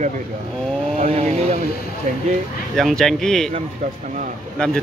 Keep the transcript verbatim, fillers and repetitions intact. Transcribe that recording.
Beda. Oh. Kalau yang ini yang jengki. Yang jengki enam juta setengah. enam juta.